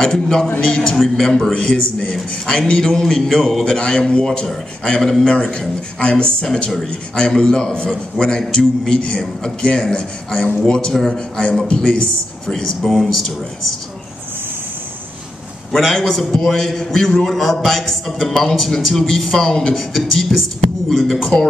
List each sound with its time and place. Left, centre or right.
0.0 s a man's voice: centre
0.9 s a man's voice: centre
12.8 s speech: centre
15.7 s a man's voice: centre